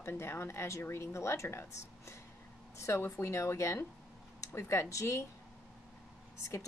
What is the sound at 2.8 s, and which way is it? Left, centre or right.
A woman's voice, left.